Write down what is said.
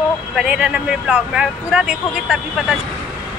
बने रहना मेरे ब्लॉग में, पूरा देखोगे तभी पता।